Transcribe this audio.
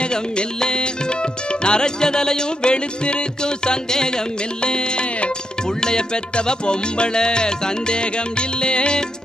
இல்லை, நரச்சதலையும் வெளுத்திருக்கும் சந்தேகம் இல்லை. புள்ளைய பெத்தவ பொம்பளை சந்தேகம் இல்லே.